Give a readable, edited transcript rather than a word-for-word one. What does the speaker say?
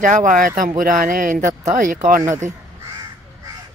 രാജാവായ തമ്പുരാനെ, എന്തെത്താ ഈ കാണുന്നത്?